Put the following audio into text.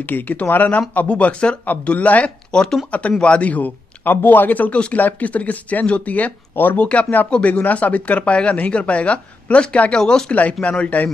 कि तुम्हारा नाम अबू बक्सर अब्दुल्ला है और तुम आतंकवादी हो। अब वो आगे चल के उसकी लाइफ किस तरीके से चेंज होती है और वो क्या अपने आप को बेगुनाह साबित कर पाएगा, नहीं कर पाएगा, प्लस क्या क्या होगा उसकी लाइफ में आने वाले टाइम।